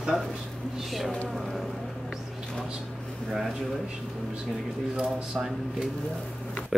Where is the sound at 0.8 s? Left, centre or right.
Centre.